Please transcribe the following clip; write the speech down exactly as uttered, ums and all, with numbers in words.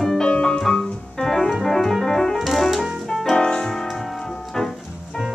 (no speech)